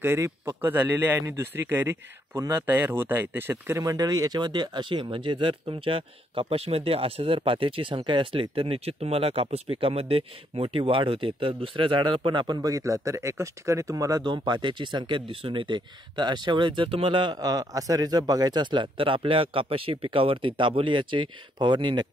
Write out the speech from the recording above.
कैरी पक्क झालेली आहे आणि दुसरी कैरी पुन्हा तयार होत आहे. तर शेतकरी मंडळी, याच्यामध्ये अशी म्हणजे जर तुमच्या कपाशीमध्ये असं जर पात्याची संख्या असली तर निश्चित तुम्हाला कापूस पिकामध्ये मोठी वाढ होते. तर दुसऱ्या झाडाला पण आपण बघितलं तर एकाच ठिकाणी तुम्हाला दोन पात्याची संख्या दिसून येते. तर अशा वेळेस जर तुम्हाला असा रिझल्ट बघायचा असला तर आपल्या कपाशी पिकावरती ताबोली याची फवारणी नक्की.